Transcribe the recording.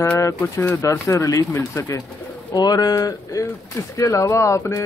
है कुछ दर्द से रिलीफ मिल सके। और इसके अलावा आपने।